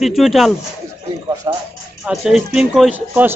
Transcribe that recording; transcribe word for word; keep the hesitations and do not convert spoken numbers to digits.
চুইটাল। আচ্ছা, স্প্রিং কষা।